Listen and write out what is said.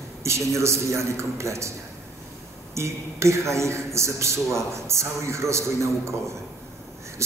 I się nie rozwijali kompletnie. I pycha ich zepsuła cały ich rozwój naukowy.